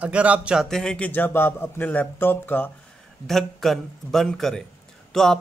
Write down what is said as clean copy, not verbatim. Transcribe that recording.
अगर आप चाहते हैं कि जब आप अपने लैपटॉप का ढक्कन बंद करें तो।